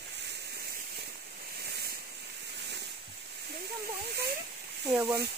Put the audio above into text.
Iyo, Bom.